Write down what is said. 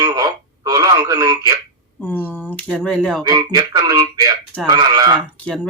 16 ตัวรองคือ 17 เขียนไว้แล้ว 17 กับ 18 จ้ะ เท่านั้นล่ะ จ้ะ เขียนไ